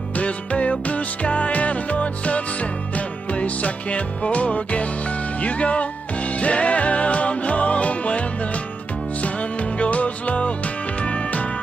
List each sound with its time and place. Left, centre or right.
0.1 s music: left